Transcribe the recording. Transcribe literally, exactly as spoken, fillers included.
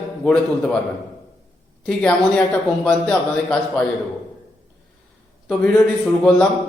গড়ে তুলতে পারবেন। ঠিক এমনই একটা কোম্পানিতে আপনাদের কাজ পাইয়ে দেবো। তো ভিডিওটি শুরু করলাম।